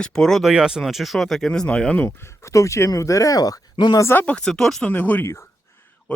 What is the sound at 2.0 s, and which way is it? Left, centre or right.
Speech, left.